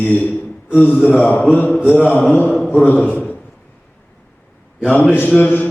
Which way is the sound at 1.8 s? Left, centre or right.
Centre.